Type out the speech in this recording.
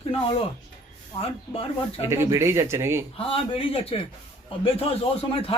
না হলো আর বারবার। এটা কি বেড়েই যাচ্ছে নাকি? হ্যাঁ, বেড়েই যাচ্ছে। আর ব্যথা সব সময়।